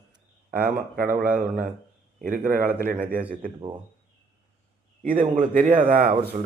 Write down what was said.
ஆமாம், கடவுளாக ஒன்று இருக்கிற காலத்தில் என்னத்தையா செத்துட்டு போவோம். இது உங்களுக்கு தெரியாதா? அவர் சொல்கிறார்.